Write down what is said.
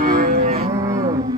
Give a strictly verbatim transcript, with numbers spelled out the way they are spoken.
(no speech)